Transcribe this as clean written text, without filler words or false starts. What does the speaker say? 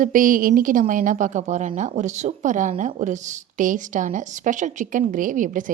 இப்போ இன்றைக்கி நம்ம என்ன பார்க்க போகிறோன்னா, ஒரு சூப்பரான ஒரு டேஸ்டான special chicken gravy எப்படி.